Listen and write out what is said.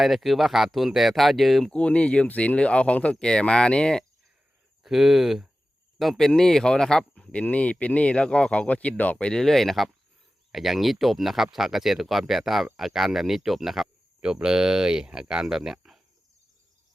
คือว่าขาดทุนแต่ถ้ายืมกู้หนี้ยืมสินหรือเอาของเท่าแก่มานี้ คือ ต้องเป็นหนี้เขานะครับ เป็นหนี้เป็นหนี้แล้วก็เขาก็คิดดอกไปเรื่อยๆนะครับ อย่างนี้จบนะครับชาวเกษตรกรแปะถ้าอาการแบบนี้จบนะครับ จบเลย อาการแบบเนี้ย